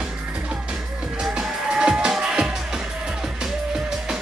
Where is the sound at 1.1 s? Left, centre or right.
Centre.